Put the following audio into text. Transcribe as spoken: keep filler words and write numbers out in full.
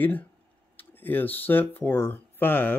Is set for five.